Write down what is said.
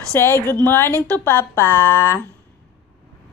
Say good morning to Papa.